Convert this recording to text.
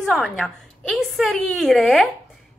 Bisogna inserire.